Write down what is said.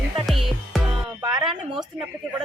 ఇంతటి భారాన్ని మోస్తున్నప్పటికీ కూడా.